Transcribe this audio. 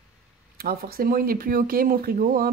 Alors forcément, il n'est plus ok mon frigo, hein,